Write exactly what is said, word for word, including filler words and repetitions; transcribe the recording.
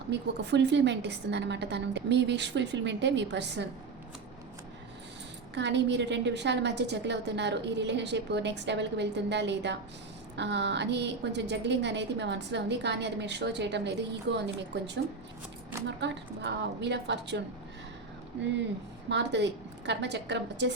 మీకు ఒక ఫుల్ఫిల్మెంట్ ఇస్తుంది అనమాట తను. మీ విష్ ఫుల్ఫిల్మెంటే మీ పర్సన్. కానీ మీరు రెండు విషయాల మధ్య జగిల్ అవుతున్నారు. ఈ రిలేషన్షిప్ నెక్స్ట్ లెవెల్కి వెళ్తుందా లేదా అని కొంచెం జగ్లింగ్ అనేది మీ మనసులో ఉంది. కానీ అది మీరు షో చేయటం లేదు. ఈగో ఉంది మీకు కొంచెం. Market wheel of fortune మారుతుంది. కర్మచక్రం వచ్చేసి.